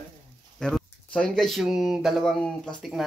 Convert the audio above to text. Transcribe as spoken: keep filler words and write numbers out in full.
Pero so yun guys, yung dalawang plastic na.